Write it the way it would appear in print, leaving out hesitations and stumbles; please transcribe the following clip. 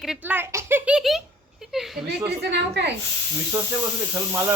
बेकरीतला आहे. ते बेकरीचं नाव काय? विश्वास नाही बसले खरं मला.